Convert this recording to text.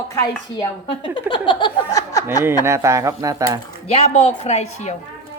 ใครเชียว นี่หน้าตาครับหน้าตา อย่าบอกใครเชียว